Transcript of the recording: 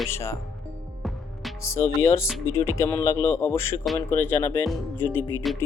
Shah. So viewers, ভিডিওটি কেমন লাগলো অবশ্যই কমেন্ট করে জানাবেন। যদি ভিডিওটি